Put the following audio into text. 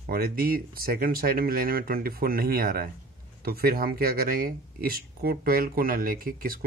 और यदि second side में लेने में 24 नहीं आ रहा है तो फिर हम क्या करेंगे, इसको 12 को ना लेके किसको